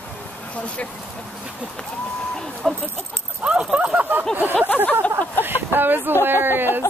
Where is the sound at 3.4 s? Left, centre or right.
Centre.